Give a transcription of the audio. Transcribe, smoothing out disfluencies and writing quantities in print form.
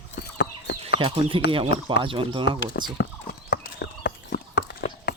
এখন থেকেই আমার পা যন্ত্রণা করছে।